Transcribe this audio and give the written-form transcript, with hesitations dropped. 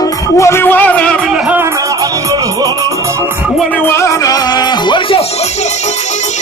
ولوانا بالهانا علهم ولوانا والكف.